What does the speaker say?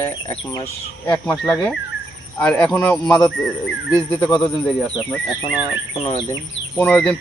এক মাস। এক মাস লাগে। আর এখনো মাদার বীজ দিতে কতদিন দেরি আছে আপনার? এখনো 15 দিন। 15 দিন।